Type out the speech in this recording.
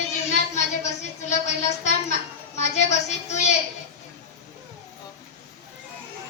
जीवनात माझे बसीत तुला पहिलं स्थान, माझे बसीत तू ये.